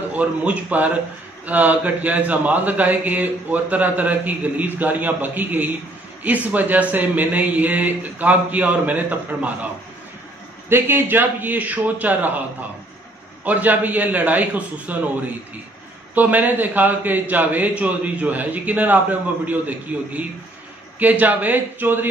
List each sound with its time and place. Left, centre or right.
0.1 s a man's voice: centre
10.7 s a man's voice: right
16.2 s a man's voice: right